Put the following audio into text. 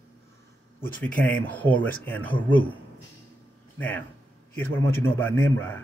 which became Horus and Heru. Now, here's what I want you to know about Nimrod.